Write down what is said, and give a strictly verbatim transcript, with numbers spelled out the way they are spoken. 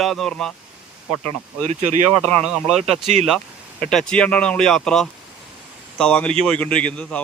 എന്ന് പറഞ്ഞ പട്ടണം, അതൊരു ചെറിയ പട്ടണമാണ്. നമ്മളത് ടച്ച് ചെയ്യില്ല. ടച്ച് ചെയ്യാണ്ടാണ് നമ്മൾ യാത്ര തവാങ്ങിലേക്ക് പോയിക്കൊണ്ടിരിക്കുന്നത്.